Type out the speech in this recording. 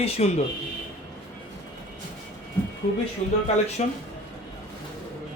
সুন্দর, খুবই সুন্দর কালেকশন।